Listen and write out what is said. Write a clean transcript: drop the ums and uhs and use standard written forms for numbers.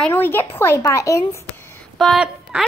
Finally get play buttons, but I